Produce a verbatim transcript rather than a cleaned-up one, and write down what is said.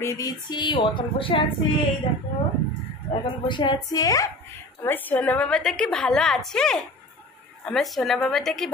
দিয়েছি, ও এখন বসে আছে। এই দেখো, এখন বসে আছে। আমার সোনা বাবাটা কি ভালো আছে? আমার সোনা বাবাটা কি?